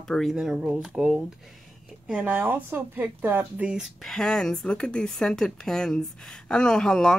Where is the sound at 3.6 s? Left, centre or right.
Centre.